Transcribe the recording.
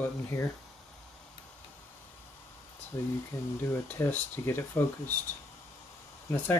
Button here, so you can do a test to get it focused. And that's